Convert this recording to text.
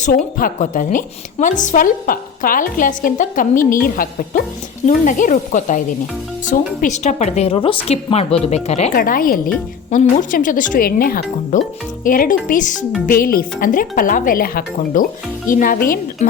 ಸೋಂಪು ಹಾಕ್ಕೋತಾ ಇದ್ದೀನಿ. ಒಂದು ಸ್ವಲ್ಪ ಕಾಲು ಗ್ಲಾಸ್ಗಿಂತ ಕಮ್ಮಿ ನೀರು ಹಾಕ್ಬಿಟ್ಟು ನುಣ್ಣಗೆ ರುಬ್ಕೋತಾ ಇದ್ದೀನಿ. ಸೋಂಪು ಇಷ್ಟಪಡದೇ ಇರೋರು ಸ್ಕಿಪ್ ಮಾಡ್ಬೋದು ಬೇಕಾದ್ರೆ. ಕಡಾಯಲ್ಲಿ ಒಂದು 3 ಚಮಚದಷ್ಟು ಎಣ್ಣೆ ಹಾಕ್ಕೊಂಡು 2 piece bay leaf ಅಂದರೆ ಪಲಾವ್ ಎಲೆ ಹಾಕ್ಕೊಂಡು ಈ ನಾವೇನು.